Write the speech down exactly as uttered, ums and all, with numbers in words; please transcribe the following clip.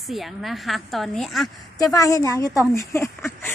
เสียงนะคะ ตอนนี้อะเจ๊ฟ้าเห็นอย่างอยู่ตอนนี้